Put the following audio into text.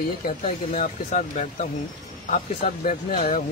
ये कहता है कि मैं आपके साथ बैठता हूँ, आपके साथ बैठने आया हूँ।